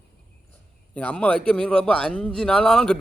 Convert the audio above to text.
எங்கள் அம்மா வைக்க மீன் குழம்பு 5 நாளாலும் கெட்டு.